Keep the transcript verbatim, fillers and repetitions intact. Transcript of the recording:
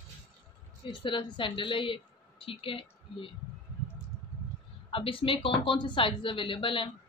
इस तरह से सैंडल है ये, ठीक है। ये अब इसमें कौन कौन से साइजेस अवेलेबल हैं?